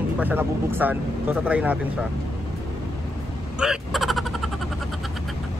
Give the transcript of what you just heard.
Hindi pa siya nabubuksan. So, try natin siya.